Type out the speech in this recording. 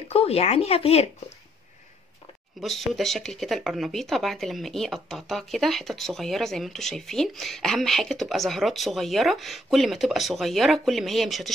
يعني هبهركم. بصوا ده شكل كده القرنبيطه بعد لما إيه قطعتها كده حتت صغيرة زي ما أنتم شايفين. اهم حاجة تبقى زهرات صغيرة، كل ما تبقى صغيرة كل ما هي مش.